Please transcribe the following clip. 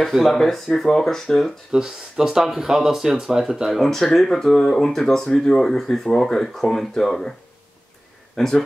Ein bisschen bessere Fragen stellt. Das denke ich auch, dass sie einen zweiten Teil Und schreibt unter das Video eure Fragen in die Kommentare. Wenn es euch